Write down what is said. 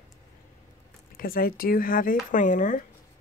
Because I do have a planner.